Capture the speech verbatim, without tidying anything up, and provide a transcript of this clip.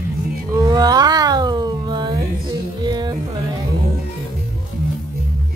Wow, si Jeffrey.